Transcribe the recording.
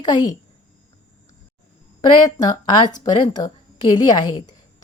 काही प्रयत्न आजपर्यंत केली आहेत.